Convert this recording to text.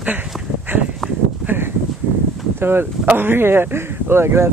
Oh yeah, look, that's.